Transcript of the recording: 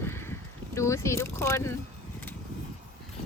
ดูสิทุกคน